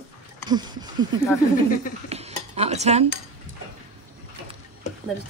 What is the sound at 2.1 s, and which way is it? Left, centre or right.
Cutlery, centre.